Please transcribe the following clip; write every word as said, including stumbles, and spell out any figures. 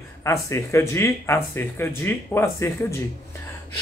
Acerca de, acerca de ou acerca de.